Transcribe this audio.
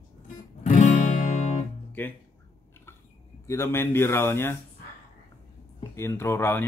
Oke, kita main di ralnya, intro ralnya.